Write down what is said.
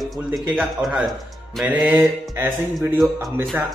Full देखिएगा। और हाँ, मैंने ऐसे ही वीडियो हमेशा।